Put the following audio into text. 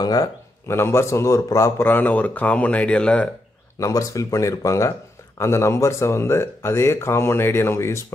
இந்த நம்பர்ஸ் வந்து ஒரு ப்ராப்பரான ஒரு காமன் ஐடியாவில் நம்பர்ஸ் ஃபில் பண்ணியிருப்பாங்க. அந்த நம்பர்ஸை வந்து அதே காமன் ஐடியா நம்ம யூஸ்.